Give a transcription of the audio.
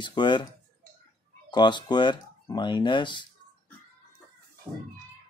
Square cos square minus.